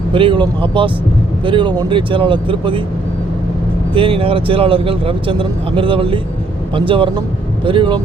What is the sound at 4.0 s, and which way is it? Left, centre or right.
A man's voice, right.